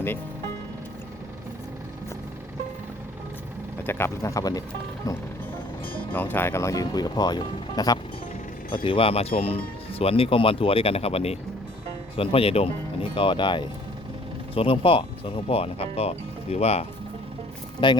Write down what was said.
นี้ เราจะกลับแล้วนะครับวันนี้นู่น น้องชายกำลังยืนคุยกับพ่ออยู่นะครับ ก็ถือว่ามาชมสวนนิคมออนทัวร์ด้วยกันนะครับ วันนี้ สวนพ่อใหญ่ดม อันนี้ก็ได้ สวนของพ่อนะครับ ก็ถือว่า ได้